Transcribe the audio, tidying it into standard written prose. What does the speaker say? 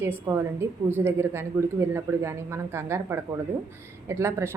చేసుకోవాలండి. పూజ దగ్గర కానీ గుడికి వెళ్ళినప్పుడు కానీ మనం కంగారు పడకూడదు. ఇట్లా.